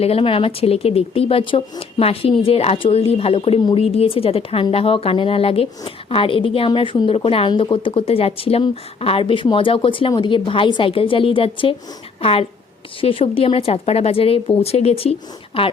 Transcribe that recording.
গেলাম। আর আমার ছেলেকে দেখতেই পাচ্ছ, মাসি নিজের আঁচল দিয়ে ভালো করে মুড়িয়ে দিয়েছে যাতে ঠান্ডা হওয়া কানে না লাগে। আর এদিকে আমরা সুন্দর করে আনন্দ করতে করতে যাচ্ছিলাম আর বেশ মজাও করছিলাম। ওদিকে ভাই সাইকেল চালিয়ে যাচ্ছে। আর শেষ অবধি আমরা চাঁদপাড়া বাজারে পৌঁছে গেছি। আর